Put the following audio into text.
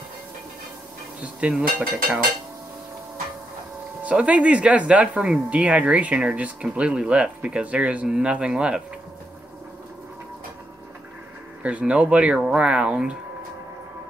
Just didn't look like a cow. So I think these guys died from dehydration or just completely left because there is nothing left. There's nobody around.